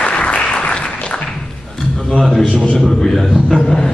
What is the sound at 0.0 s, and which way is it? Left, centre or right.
Applause, left.